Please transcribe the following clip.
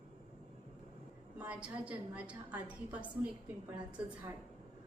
माझ्या जन्माच्या आधीपासून एक पिंपळाचं झाड.